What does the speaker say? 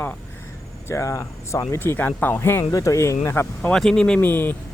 จะสอนวิธีการเป่าแห้งด้วยตัวเองนะครับ เพราะว่าที่นี่ไม่มี